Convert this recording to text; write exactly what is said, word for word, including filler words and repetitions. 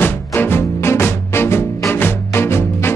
(no speech)